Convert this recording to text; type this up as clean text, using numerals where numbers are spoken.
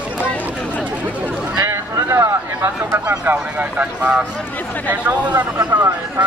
それでは、松岡参加お願いいたします。消防団の方は、